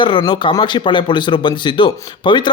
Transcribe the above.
ಕಾಮಾಕ್ಷಿಪಾಳ್ಯ ಪೊಲೀಸರು ಬಂಧಿಸಿದ್ದು, ಪವಿತ್ರ.